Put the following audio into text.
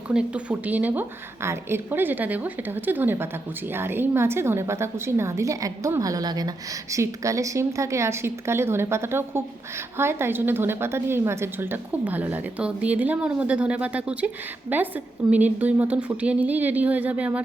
এখন একটু ফুটিয়ে নেব। আর এরপরে যেটা দেবো সেটা হচ্ছে ধনেপাতা কুচি। আর এই মাছে ধনেপাতা কুচি না দিলে একদম ভালো লাগে না। শীতকালে শিম থাকে আর শীতকালে ধনেপাতাটাও খুব হয়, তাই জন্য ধনেপাতা দিয়ে এই মাছের ঝোলটা খুব ভালো লাগে। তো দিয়ে দিলাম ওর মধ্যে ধনেপাতা কুচি। ব্যাস মিনিট 2 মতন ফুটিয়ে নিলেই রেডি হয়ে যাবে আমার।